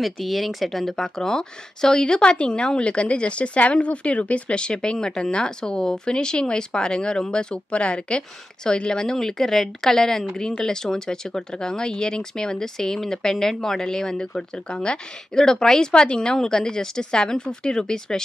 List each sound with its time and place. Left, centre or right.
0.0 s speech: centre
0.9 s a woman's voice: centre
7.5 s a woman's voice: left
15.3 s speech: centre
15.9 s a woman's voice: left